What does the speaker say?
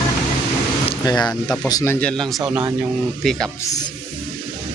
Ayan, tapos nandyan lang sa unahan yung pickups.